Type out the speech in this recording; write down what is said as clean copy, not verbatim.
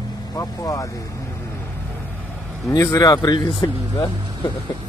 Попали в него. Не зря привезли, да?